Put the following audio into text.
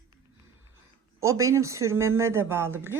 O benim sürmeme de bağlı, biliyor.